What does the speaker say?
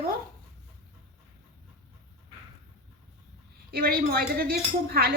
এবার এই ময়দাটা দিয়ে খুব ভালো।